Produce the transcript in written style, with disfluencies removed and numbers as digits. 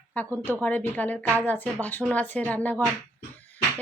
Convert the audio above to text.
এখন তো ঘরে বিকালের কাজ আছে, বাসন আছে, রান্নাঘর।